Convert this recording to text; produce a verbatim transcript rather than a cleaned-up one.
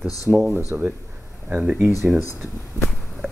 The smallness of it and the easiness to,